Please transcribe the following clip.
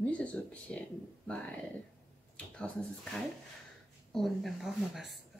Gemüsesüppchen, weil draußen ist es kalt und dann brauchen wir was.